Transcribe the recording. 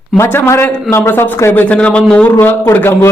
മച്ചന്മാരെ, നമ്മുടെ സബ്സ്ക്രൈബേഴ്സിന് നമ്മൾ 100 രൂപ കൊടുക്കാൻ പോവാ.